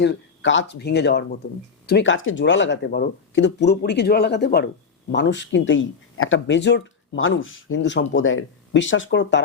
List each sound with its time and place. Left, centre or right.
0.0 s speech: left